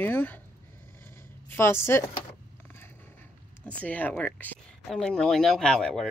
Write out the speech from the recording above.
Faucet. Let's see how it works. I don't even really know how it works.